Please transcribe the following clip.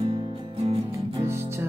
This time.